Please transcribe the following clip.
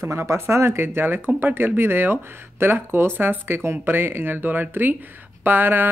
Semana pasada, que ya les compartí el video de las cosas que compré en el Dollar Tree para